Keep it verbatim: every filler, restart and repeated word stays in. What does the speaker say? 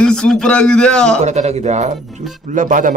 சூப்பரா இருக்குதா? சூப்பரா தரக்குதா? ஜூஸ் ஃபுல்லா பாதாம்.